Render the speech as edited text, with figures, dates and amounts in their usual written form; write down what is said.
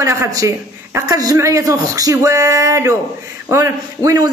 أنا خالتي أقل الجمعيات خصك شي والو. وين.